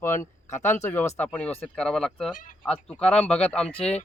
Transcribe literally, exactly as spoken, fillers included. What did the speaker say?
पण खतांचं व्यवस्थापन व्यवस्थित करावं लागतं. आज तुकाराम भगत आमचे.